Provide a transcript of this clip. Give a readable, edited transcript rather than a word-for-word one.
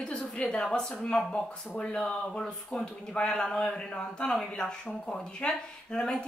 Volete usufruire della vostra prima box con lo sconto, quindi pagarla 9,99 €, vi lascio un codice. Nel momento